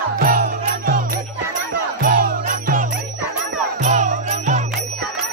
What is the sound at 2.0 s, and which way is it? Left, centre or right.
Jingle bell, right.